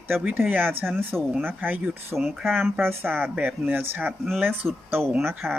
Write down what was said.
วิทยาชั้นสูงนะคะ หยุดสงครามประสาทแบบเหนือชั้นและสุดโต่งนะคะ